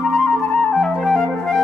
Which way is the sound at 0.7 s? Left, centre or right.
Centre.